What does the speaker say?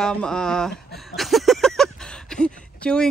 Chewing.